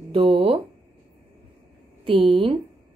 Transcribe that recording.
2, 3।